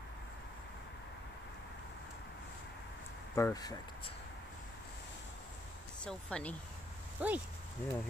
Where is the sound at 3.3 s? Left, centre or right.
Centre.